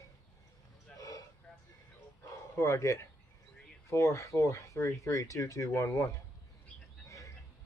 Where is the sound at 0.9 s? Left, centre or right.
Left.